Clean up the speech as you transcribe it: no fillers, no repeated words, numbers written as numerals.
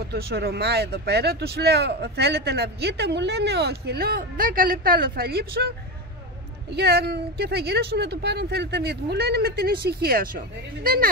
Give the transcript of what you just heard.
Τους Ρωμά εδώ πέρα, τους λέω θέλετε να βγείτε, μου λένε όχι. Λέω 10 λεπτά άλλο θα λείψω και θα γυρίσω να το πάρω αν θέλετε να βγείτε. Μου λένε με την ησυχία σου. Δεν